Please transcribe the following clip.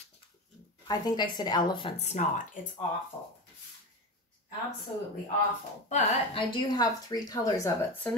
I think I said elephant snot. It's awful. Absolutely awful. But I do have three colors of it. So